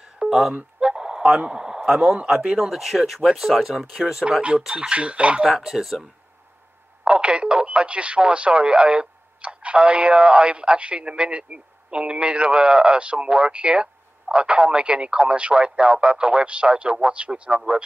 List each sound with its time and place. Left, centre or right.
0.2 s speech: centre
0.7 s a sound: centre
2.2 s speech: centre
4.4 s speech: right
5.4 s speech: centre
7.1 s speech: right